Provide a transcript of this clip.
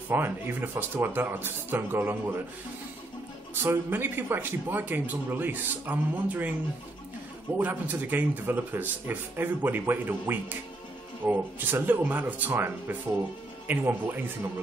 Fine. Even if I still had that, I just don't go along with it. So many people actually buy games on release. I'm wondering what would happen to the game developers if everybody waited a week or just a little amount of time before anyone bought anything on release.